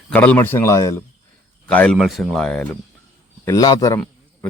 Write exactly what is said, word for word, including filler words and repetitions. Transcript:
കടൽ മത്സ്യങ്ങളായാലും കായൽ മത്സ്യങ്ങളായാലും എല്ലാത്തരം.